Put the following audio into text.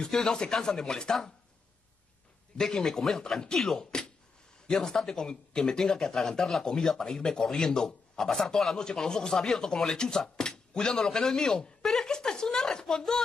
¿Ustedes no se cansan de molestar? Déjenme comer tranquilo. Y es bastante con que me tenga que atragantar la comida para irme corriendo a pasar toda la noche con los ojos abiertos como lechuza, cuidando lo que no es mío. Pero es que esta es una respondona.